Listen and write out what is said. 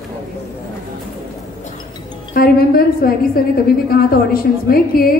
I remember Swaggy sir ने तभी भी कहा था ऑडिशंस में कि।